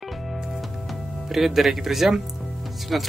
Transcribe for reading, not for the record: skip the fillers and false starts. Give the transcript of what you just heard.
Привет, дорогие друзья! Сегодня